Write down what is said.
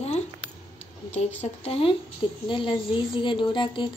देख सकते हैं कितने लजीज ये डोडा केक।